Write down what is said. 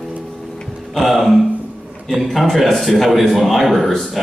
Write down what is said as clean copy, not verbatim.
In contrast to how it is when I rehearse,